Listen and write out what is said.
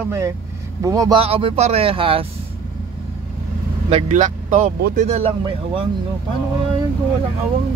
Kami, bumaba kami parehas. Naglock to. Buti na lang may awang, no? Paano kaya yun kung walang awang?